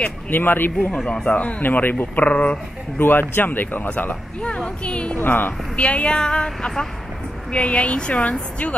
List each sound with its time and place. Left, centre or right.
0.3 s speech: left
0.9 s speech: centre
1.3 s speech: left
1.6 s speech: left
3.0 s speech: left
5.1 s speech: left
5.8 s speech: left